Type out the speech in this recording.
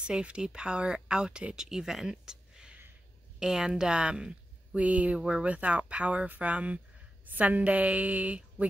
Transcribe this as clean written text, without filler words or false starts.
Safety power outage event. And we were without power from Sunday. We